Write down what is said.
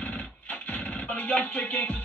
On the young straight gangster.